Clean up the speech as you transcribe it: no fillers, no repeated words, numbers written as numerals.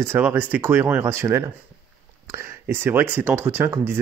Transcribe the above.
De savoir rester cohérent et rationnel. Et c'est vrai que cet entretien, comme disait